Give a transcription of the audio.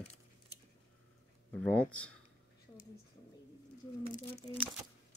The Ralts. Show these to the ladies and gentlemen out there.